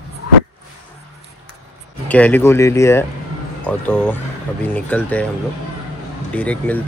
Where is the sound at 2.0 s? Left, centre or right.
Centre.